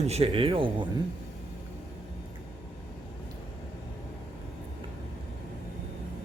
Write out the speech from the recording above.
실 5분.